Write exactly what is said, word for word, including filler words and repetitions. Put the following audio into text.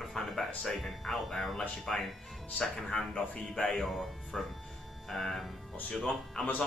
Find a better saving out there unless you're buying second hand off eBay or from, um, what's the other one? Amazon.